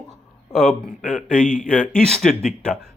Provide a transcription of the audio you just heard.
এই ইস্টের দিকটা।